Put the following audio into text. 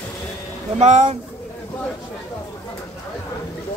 Tamam.